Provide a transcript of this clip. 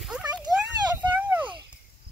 Oh my God, I found it!